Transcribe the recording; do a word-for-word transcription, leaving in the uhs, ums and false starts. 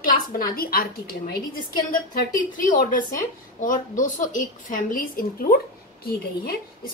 Class बना दी आर्किक्लेमाइडी, जिसके अंदर तैंतीस ऑर्डर्स हैं और दो सौ एक फैमिलीज इंक्लूड की गई हैं।